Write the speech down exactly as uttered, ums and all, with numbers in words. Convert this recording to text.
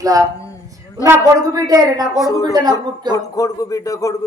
ఇట్లా నా కొడుకు బిడ్డ, నా కొడుకు బిడ్డ నాకు ముఖ్యం. కొడుకు బిడ్డ, కొడుకు.